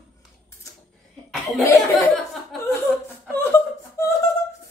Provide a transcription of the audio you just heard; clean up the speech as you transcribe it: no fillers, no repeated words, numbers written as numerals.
Oh, man.